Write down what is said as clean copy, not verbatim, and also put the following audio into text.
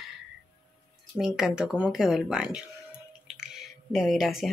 Me encantó cómo quedó el baño. Le doy gracias.